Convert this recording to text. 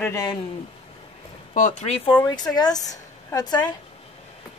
In about 3-4 weeks, I guess, I'd say.